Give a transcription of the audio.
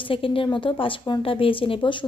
সেকেন্ডের মতো পাঁচফোড়নটা ভেজে নেব।